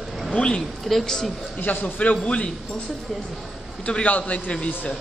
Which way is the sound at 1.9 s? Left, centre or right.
Left.